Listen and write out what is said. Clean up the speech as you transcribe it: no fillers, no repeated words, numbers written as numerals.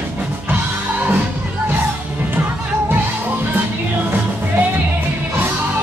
All I need on my friend.